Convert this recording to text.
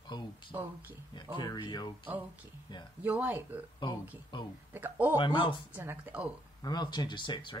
Oki. おき。 Yeah, karaoke. おき。 Yeah. 弱いう。 O. おき。 O. だから、お、 My mouth じゃなくて、お。 My mouth changes shapes, right?